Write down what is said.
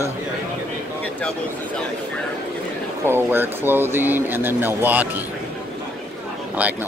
Coralware clothing, and then Milwaukee. I like Milwaukee.